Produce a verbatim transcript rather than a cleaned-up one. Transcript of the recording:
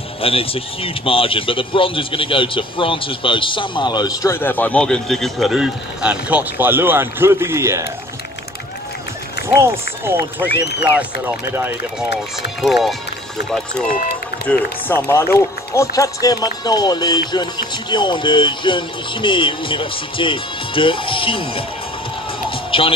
And it's a huge margin, but the bronze is going to go to France's boat Saint Malo, stroked there by Morgan de Guparu and coxed by Luan Courvillière. France en troisième place, alors médaille de bronze pour le bateau de Saint-Malo. En quatrième maintenant, les jeunes étudiants de Jeunes Jimé Université de Chine. China.